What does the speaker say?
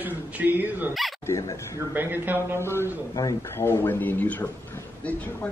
And cheese and damn it. Your bank account numbers. And I can call Wendy and use her. They took my.